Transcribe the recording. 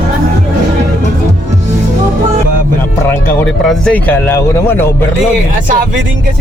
Naprank ako ni Francey, kala ko naman overload. Hindi, sabi din kasi.